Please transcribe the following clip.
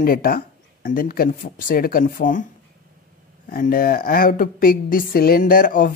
Data and then said confirm, and I have to pick the cylinder of.